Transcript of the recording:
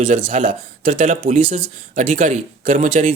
जर झाला तर त्याला पोलीसच अधिकारी कर्मचारी.